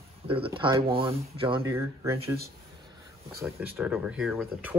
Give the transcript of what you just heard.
They're the Taiwan John Deere wrenches. Looks like they start over here with a